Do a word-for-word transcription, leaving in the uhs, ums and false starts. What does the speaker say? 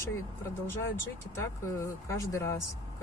Продолжают жить и так каждый раз.